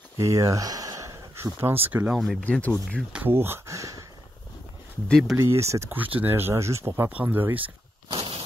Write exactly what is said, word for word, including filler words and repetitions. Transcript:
Et euh, je pense que là, on est bientôt dû pour déblayer cette couche de neige là, juste pour pas prendre de risques.